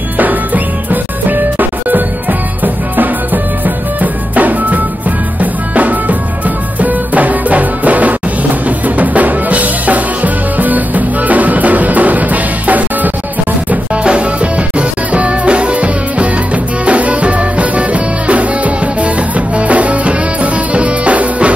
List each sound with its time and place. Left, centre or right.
1.3 s music: right
3.6 s music: right
8.6 s drum: right
14.0 s music: right